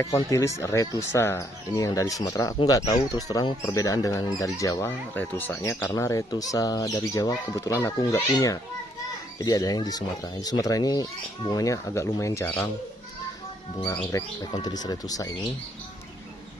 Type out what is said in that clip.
Recontilis retusa, ini yang dari Sumatera. Aku nggak tahu terus terang perbedaan dengan yang dari Jawa retusanya, karena retusa dari Jawa kebetulan aku nggak punya. Jadi adanya di Sumatera. Di Sumatera ini bunganya agak lumayan jarang, bunga anggrek Recontilis retusa ini.